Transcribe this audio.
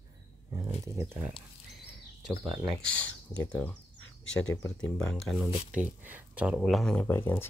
Ya, nanti kita coba next gitu. Bisa dipertimbangkan untuk dicor ulang hanya bagian.